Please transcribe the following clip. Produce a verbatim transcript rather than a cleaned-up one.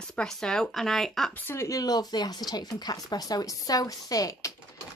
Catspresso, and I absolutely love the acetate from Catspresso. It's so thick.